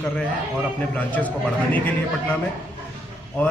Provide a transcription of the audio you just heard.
कर रहे हैं और अपने ब्रांचेस को बढ़ाने के लिए पटना में। और।